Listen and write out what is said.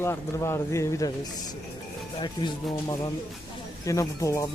Yıllardır var diyebiliriz. Belki biz doğmadan yine bu dolap.